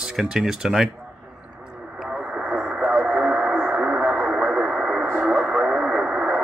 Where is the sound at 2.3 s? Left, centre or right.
Centre.